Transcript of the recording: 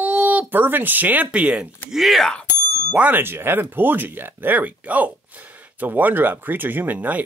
Fervent Champion. Yeah! Wanted you. Haven't pulled you yet. There we go. It's a 1-drop creature, human knight.